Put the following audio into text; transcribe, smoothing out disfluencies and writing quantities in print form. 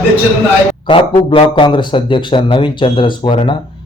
ಅಧ್ಯಕ್ಷರನ್ನ ಆಯ್ಕೆ. ಕಾಪು ಬ್ಲಾಕ್ ಕಾಂಗ್ರೆಸ್ ಅಧ್ಯಕ್ಷ ನವೀನ್ ಚಂದ್ರ ಸುವರ್ಣ.